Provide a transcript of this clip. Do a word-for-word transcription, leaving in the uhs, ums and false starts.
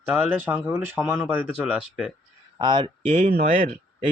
তাহলে সংখ্যাগুলি সমানুপাতিতে চলে আসবে। আর এই নয়ের এই।